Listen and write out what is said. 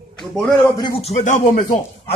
Le bonheur va venir vous trouver dans vos maisons.